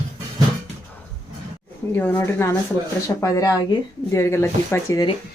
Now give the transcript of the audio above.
ಇವಾಗ ನೋಡ್ರಿ, ನಾನು ಸ್ವಲ್ಪ ಫ್ರೆಶ್ ಅಪ್ ಆದ್ರೆ ಆಗಿ ದೇವರಿಗೆಲ್ಲ ದೀಪ ಹಚ್ಚಿದೆ ರೀ.